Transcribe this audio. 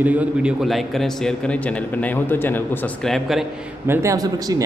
लगी हो तो वीडियो को लाइक करें, शेयर करें, चैनल पर नए हो तो चैनल को सब्सक्राइब करें। मिलते हैं आपसे किसी।